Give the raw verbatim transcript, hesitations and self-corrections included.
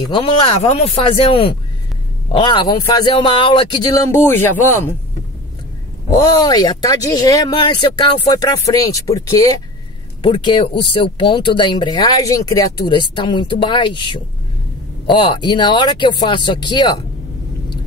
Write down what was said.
Vamos lá, vamos fazer um... Ó, vamos fazer uma aula aqui de lambuja, vamos. Olha, tá de ré, mas seu carro foi pra frente. Por quê? Porque o seu ponto da embreagem, criatura, está muito baixo. Ó, e na hora que eu faço aqui, ó,